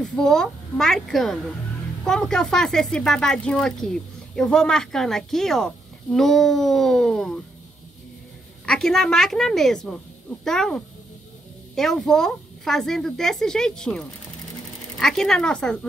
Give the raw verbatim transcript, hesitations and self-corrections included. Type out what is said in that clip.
Vou marcando. Como que eu faço esse babadinho aqui? Eu vou marcando aqui, ó, no... Aqui na máquina mesmo. Então, eu vou fazendo desse jeitinho. Aqui na nossa,